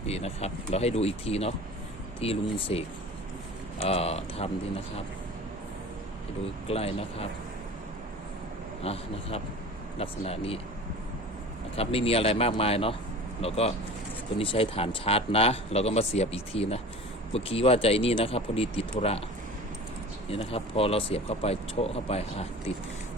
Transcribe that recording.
นี่นะครับ เราให้ดูอีกทีเนาะ ที่ลุงเสก ทำนี่นะครับ ให้ดูใกล้นะครับ อ่ะนะครับ ลักษณะนี้ นะครับไม่มีอะไรมากมายเนาะเราก็ตัวนี้ใช้ฐานชาร์จนะ เราก็มาเสียบอีกทีนะ เมื่อกี้ว่าใจนี่นะครับ พอดีติดธุระ นี่นะครับ พอเราเสียบเข้าไปโชะเข้าไปอ่ะติด